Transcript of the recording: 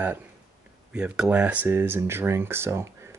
We have glasses and drinks, so.